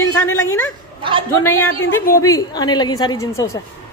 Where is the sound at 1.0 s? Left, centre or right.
Right.